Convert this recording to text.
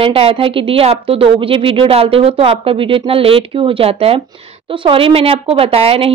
आया था कि दी आप तो 2 बजे वीडियो डालते हो तो आपका वीडियो इतना लेट क्यों हो जाता है। तो सॉरी मैंने आपको बताया नहीं।